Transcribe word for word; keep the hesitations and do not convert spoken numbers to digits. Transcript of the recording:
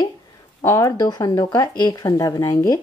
और दो फंदों का एक फंदा बनाएंगे।